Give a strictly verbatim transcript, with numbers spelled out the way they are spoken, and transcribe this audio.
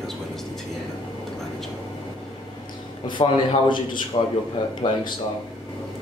As well as the team and the manager. And finally, how would you describe your playing style?